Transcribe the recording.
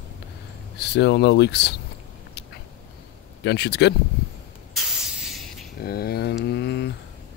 Still no leaks. Gun shoots good. And